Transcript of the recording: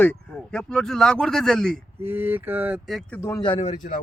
हो. या प्लॉटची लागवड कधी झाली? ही 1 ते 2 जानेवारीची लागवड.